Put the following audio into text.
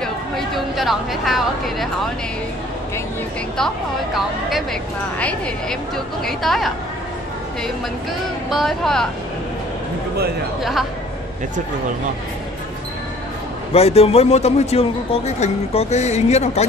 Được huy chương cho đoàn thể thao ở kỳ đại hội này càng nhiều càng tốt thôi, còn cái việc mà ấy thì em chưa có nghĩ tới ạ. Thì mình cứ bơi thôi ạ. Mình cứ bơi thôi ạ? Dạ. Hết sức rồi đúng không? Vậy từ với mỗi tấm huy chương có cái ý nghĩa nào cá?